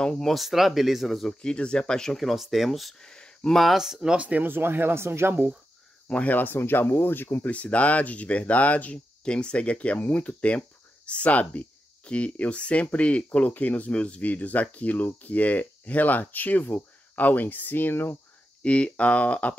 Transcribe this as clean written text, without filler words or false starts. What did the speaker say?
Mostrar a beleza das orquídeas e a paixão que nós temos, mas nós temos uma relação de amor. Uma relação de amor, de cumplicidade, de verdade. Quem me segue aqui há muito tempo sabe que eu sempre coloquei nos meus vídeos aquilo que é relativo ao ensino e à